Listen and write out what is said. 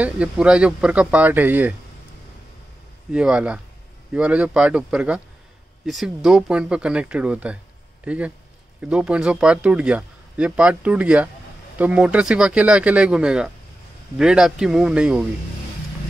ये पूरा जो ऊपर का पार्ट है, ये वाला जो पार्ट ऊपर का, ये सिर्फ दो पॉइंट पर कनेक्टेड होता है, ठीक है। ये दो पॉइंट से पार्ट टूट गया, ये पार्ट टूट गया तो मोटर सिर्फ अकेला अकेला ही घूमेगा, ब्लेड आपकी मूव नहीं होगी।